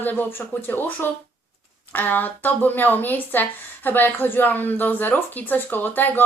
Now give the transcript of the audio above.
Było przekłucie uszu. To by miało miejsce chyba jak chodziłam do zerówki, coś koło tego.